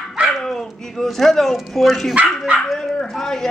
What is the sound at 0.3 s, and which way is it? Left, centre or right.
Speech, centre.